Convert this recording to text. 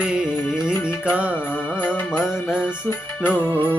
ప్రేమికా మనసులో.